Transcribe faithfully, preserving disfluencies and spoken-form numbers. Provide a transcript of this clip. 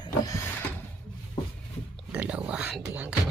Dalawa. Hindi.